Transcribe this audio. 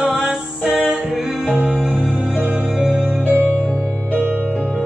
わせる。